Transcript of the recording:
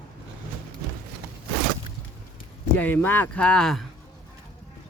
ใหญ่มากค่ะ